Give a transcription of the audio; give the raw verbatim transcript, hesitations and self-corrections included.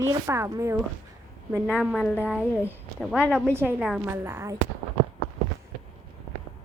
นี้หรือเปล่าไม่รู้ เหมือนนางมันร้ายเลย แต่ว่าเราไม่ใช่นางมันร้าย